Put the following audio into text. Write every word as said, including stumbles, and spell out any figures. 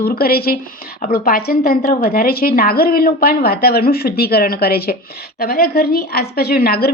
દૂર કરે છે, આપણું પાચન તંત્ર વધારે છે. નાગરવેલનું પાન વાતાવરણનું શુદ્ધિકરણ કરે છે. તમારા ઘરની આસપાસ જો નાગર